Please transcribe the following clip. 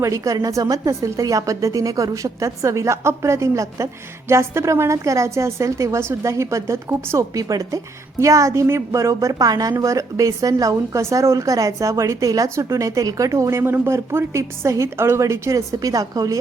वडी करणं जमत नसेल तर या पद्धतीने करू शकतात, चवीला अप्रतिम लागतात. जास्त प्रमाणात करायचे असेल तेव्हासुद्धा ही पद्धत खूप सोपी पडते. याआधी मी बरोबर पानांवर बेसन लावून कसा रोल करायचा, वडी तेलात सुटू नये, तेलकट होऊ नये म्हणून भरपूर टिप्स सहित अळूवडीची रेसिपी दाखवली.